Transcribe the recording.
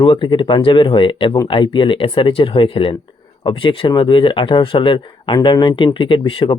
ঘরোয়া ক্রিকেটে পাঞ্জাবের হয়ে এবং আইপিএলে এসআরএইচের হয়ে খেলেন। অভিষেক শর্মা 2018 সালের আন্ডার-19 ক্রিকেট বিশ্বকাপ।